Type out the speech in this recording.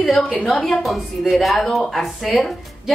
Video que no había considerado hacer, ya